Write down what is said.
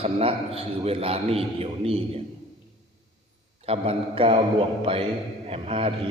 ขณะคือเวลานี้เดี๋ยวนี้เนี่ย ถ้ามันก้าวล่วงไปแหม 5 นาที